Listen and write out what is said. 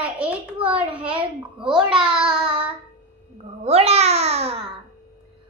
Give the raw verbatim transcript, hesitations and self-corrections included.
Eight word है घोड़ा। घोड़ा।